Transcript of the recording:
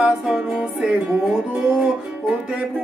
Passou num segundo, o tempo.